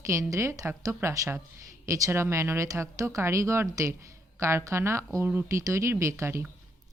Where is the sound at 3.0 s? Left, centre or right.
Right.